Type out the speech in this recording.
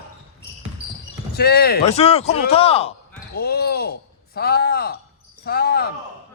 7 나이스 커버 좋다. 5 4 3.